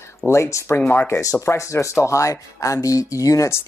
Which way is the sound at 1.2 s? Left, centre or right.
Left.